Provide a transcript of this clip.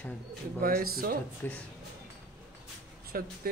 2236। 36।